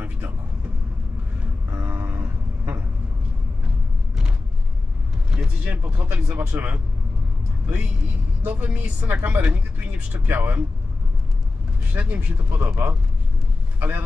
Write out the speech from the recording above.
Widoku. Więc idziemy pod hotel i zobaczymy. No i nowe miejsce na kamerę. Nigdy tu jej nie przyczepiałem. Średnio mi się to podoba, ale ja